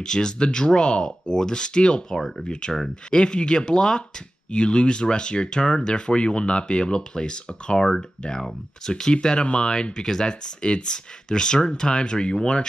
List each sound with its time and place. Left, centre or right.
0.0 s speech: left
2.0 s speech: centre
2.5 s speech: left
8.4 s speech: centre